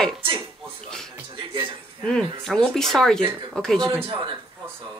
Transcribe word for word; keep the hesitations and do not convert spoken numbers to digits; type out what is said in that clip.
멋진 퍼포먼스가 펼쳐질 예정입니다. Mm, I won't be sorry, J-Hope. Okay, Jimin. 차원의 퍼포먼스.